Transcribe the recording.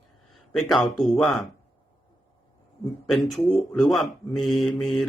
ไปกล่าวตู่ว่า เป็นชู้หรือว่ามี